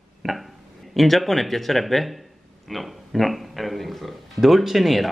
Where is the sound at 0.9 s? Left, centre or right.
Centre.